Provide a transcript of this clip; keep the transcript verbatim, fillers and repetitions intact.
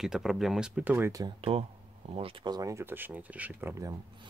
Какие-то проблемы испытываете, то можете позвонить, уточнить, решить проблему.